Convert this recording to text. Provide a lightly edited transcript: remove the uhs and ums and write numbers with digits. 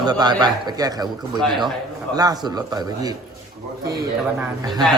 สไตล์ไปไปแก้ไขอาวุธข้างบนทีเนาะล่าสุดเราต่อยไปที่ ที่ตะวันนา